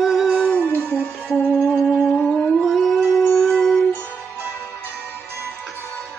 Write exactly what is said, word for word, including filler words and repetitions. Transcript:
De comprendre.